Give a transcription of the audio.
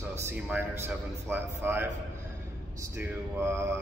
So C minor 7 flat 5. Let's do.